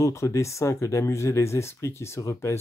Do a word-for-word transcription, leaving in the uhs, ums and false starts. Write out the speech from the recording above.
Autre dessein que d'amuser les esprits qui se repaissent.